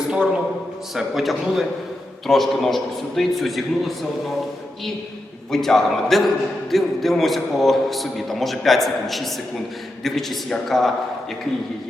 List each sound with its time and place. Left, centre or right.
0.9 s a man's voice: centre
5.5 s a man's voice: centre